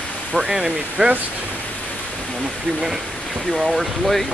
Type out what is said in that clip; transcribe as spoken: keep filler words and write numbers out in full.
For AnimeFest. I'm a few minutes, a few hours late.